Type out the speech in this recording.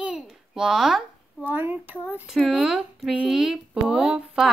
1, 1, 2, 2, 3, 4, 5.